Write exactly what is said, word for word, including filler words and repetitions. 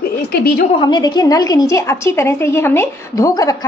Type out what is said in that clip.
इसके बीजों को हमने देखिए नल के नीचे अच्छी तरह से ये हमने धो कर रखा।